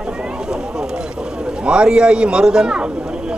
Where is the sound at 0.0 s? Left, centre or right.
Centre.